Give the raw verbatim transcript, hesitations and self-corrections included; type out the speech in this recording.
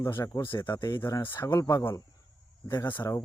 দশা করছে, তাতে এই ধরনের ছাগল পাগল দেখা ছাড়াও।